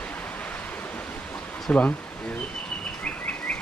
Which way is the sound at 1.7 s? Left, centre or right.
Centre.